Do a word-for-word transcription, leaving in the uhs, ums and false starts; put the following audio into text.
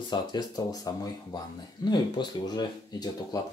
соответствовал самой ванной. Ну и после уже идет укладка.